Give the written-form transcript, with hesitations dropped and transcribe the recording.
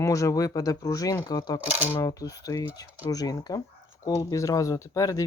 Може, випаде пружинка, отак от вона отут стоїть пружинка в колбі зразу. Тепер дивіться.